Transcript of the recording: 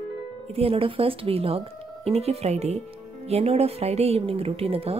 இது என்னோட first vlog. இன்னைக்கு ஃப்ரைடே. என்னோட ஃப்ரைடே ஈவினிங் ருட்டீனை தான்.